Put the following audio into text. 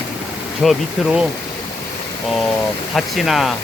저 밑으로 밭이나.